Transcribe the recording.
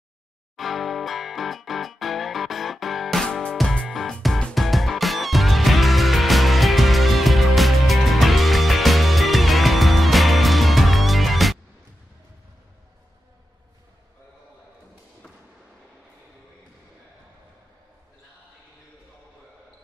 (no speech)